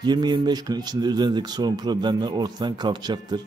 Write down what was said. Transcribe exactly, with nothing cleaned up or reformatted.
yirmi yirmi beş gün içinde üzerinizdeki sorun problemler ortadan kalkacaktır.